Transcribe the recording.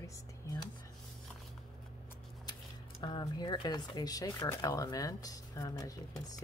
Stamp. Here is a shaker element. As you can see.